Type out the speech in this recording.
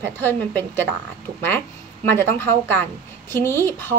Pattern มันเป็นกระดาษถูกไหมมันจะต้องเท่ากัน ทีนี้พอ